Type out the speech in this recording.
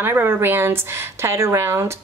My rubber bands tied around.